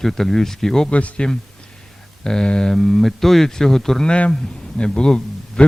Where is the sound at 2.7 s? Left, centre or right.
Centre.